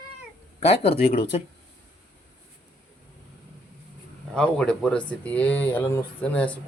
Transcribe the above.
काय करतो इकडं? चल. अवघड आहे परिस्थिती आहे. याला नुसतं नाही असं.